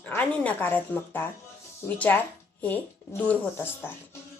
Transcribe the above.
आणि नकारात्मकता विचार हे दूर होत असतात.